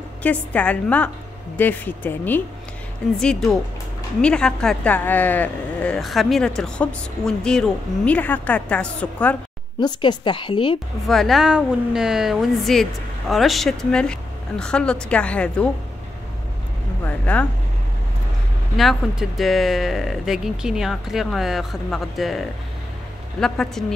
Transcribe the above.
كاس تاع الماء دافي تاني، نزيدو ملعقة تاع خميره الخبز، ونديرو ملعقة تاع السكر، نص كاس تاع حليب. Voilà، ونزيد رشه ملح، نخلط كاع هذو. Voilà، نا كنت ذاكين كيني عقلي خدمة غد la pâte.